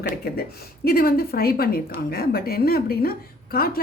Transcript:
கிடைக்கிறது. இது வந்து ஃப்ரை பண்ணியிருக்காங்க. பட் என்ன அப்படின்னா காட்டில்.